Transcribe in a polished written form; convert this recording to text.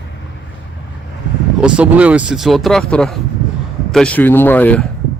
Особливості цього трактора, те, що він має.